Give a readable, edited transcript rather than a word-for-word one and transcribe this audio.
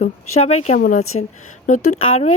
সবাই কেমন আছেন? নতুন আরও।